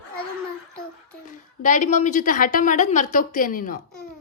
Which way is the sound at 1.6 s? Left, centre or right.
Left.